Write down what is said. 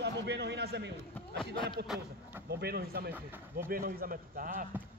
A obě nohy na zemi už. Ať ti to nepodklouze. Obě nohy za metru, obě nohy za metru, tak.